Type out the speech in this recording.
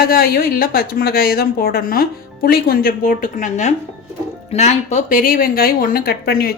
மிளகாயோ இல்லை பச்சை மிளகாயோ தான் போடணும். புளி கொஞ்சம் போட்டுக்கணுங்க. நான் இப்போ பெரிய வெங்காயம் ஒன்று கட் பண்ணி.